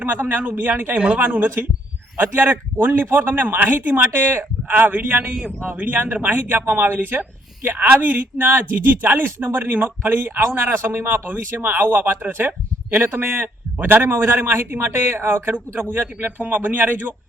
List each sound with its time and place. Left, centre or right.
0.0 s speech: right
4.8 s speech: right
11.3 s a man's voice: right